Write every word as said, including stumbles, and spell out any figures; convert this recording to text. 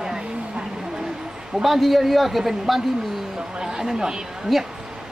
หมู่บ้านที่เยอะๆคือเป็นหมู่บ้านที่มีอันนี้หน่อยเงียบ